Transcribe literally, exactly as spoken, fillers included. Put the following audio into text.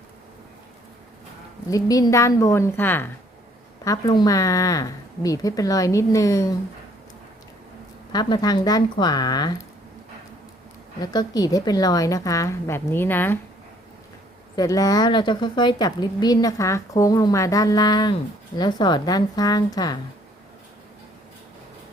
ริบบิ้นด้านบนค่ะ พับลงมา บีบให้เป็นรอยนิดนึง พับมาทางด้านขวา แล้วก็กรีดให้เป็นรอยนะคะ แบบนี้นะ เสร็จแล้วเราจะค่อยๆจับริบบิ้นนะคะ โค้งลงมาด้านล่าง แล้วสอดด้านข้างค่ะ